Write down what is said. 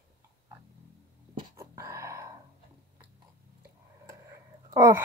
Oh.